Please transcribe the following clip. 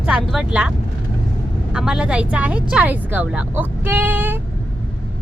चांदवडला, आम्हाला जायचं आहे चाळीसगावला. ओके.